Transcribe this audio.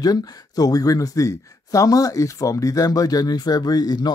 So we're going to see. Summer is from December, January, February. Is not.